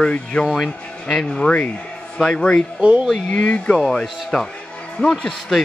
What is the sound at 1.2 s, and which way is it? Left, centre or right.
Speech, centre.